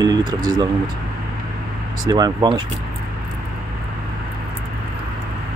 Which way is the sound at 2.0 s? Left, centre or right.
Centre.